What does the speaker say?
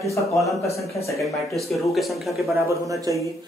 का कॉलम का संख्या सेकंड मैट्रिक्स के रो के संख्या के बराबर होना चाहिए।